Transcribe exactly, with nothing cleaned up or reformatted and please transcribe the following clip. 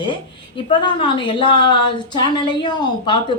இப்போ தான் நான் எல்லா சேனலையும் பார்த்து.